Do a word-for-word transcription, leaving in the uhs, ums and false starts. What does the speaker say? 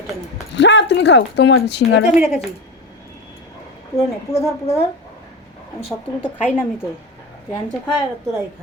না, তুমি খাও তোমার সিঙ্গারা। আমি রেখেছি, পুরো নে, পুরো ধর, পুরো ধর। আমি শক্তগুলো তো খাই না, আমি তো র্যাঞ্চো খাই আর তোরাই খা।